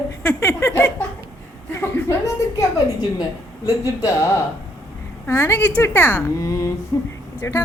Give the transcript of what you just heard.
നമ്മളതൊക്കെ പഠിച്ചിന്നെ ലജ്ജുട്ടാ. ആന കിച്ചുട്ടാ. കിച്ചുട്ടാ.